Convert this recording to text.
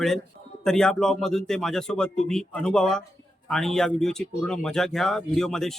मिळेल. तर या ब्लॉगमधून ते माझ्यासोबत तुम्ही अनुभवा आणि या व्हिडिओची पूर्ण मजा घ्या. व्हिडिओमध्ये.